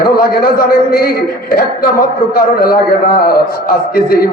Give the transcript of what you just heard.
কেন লাগে না জানেননি? একটা মাত্র কারণে লাগে না। আজকে যে